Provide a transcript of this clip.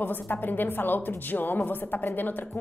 Você tá aprendendo a falar outro idioma, você tá aprendendo outra cultura.